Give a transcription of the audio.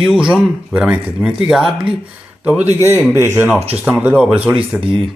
Fusion, veramente dimenticabili. Dopodiché invece no, ci stanno delle opere soliste di